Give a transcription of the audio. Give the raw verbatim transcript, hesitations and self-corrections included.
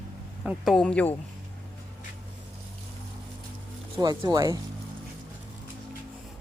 ยังตูมอยู่ สวยสวย